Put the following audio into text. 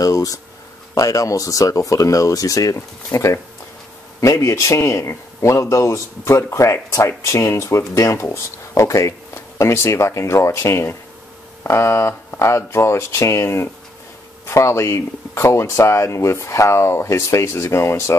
Nose. Like almost a circle for the nose, you see it? Okay. Maybe a chin. One of those butt crack type chins with dimples. Okay, let me see if I can draw a chin. I draw his chin probably coinciding with how his face is going, so.